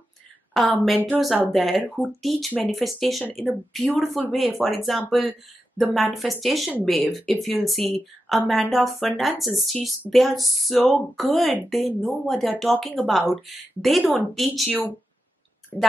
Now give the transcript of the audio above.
mentors out there who teach manifestation in a beautiful way. For example, the Manifestation Wave, if you'll see Amanda Fernandes, they are so good. They know what they're talking about. They don't teach you